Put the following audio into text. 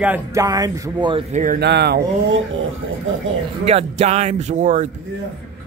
Got dimes worth here now. Oh. We got dimes worth. Yeah.